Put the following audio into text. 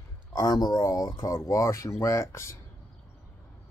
Armor All called Wash and Wax.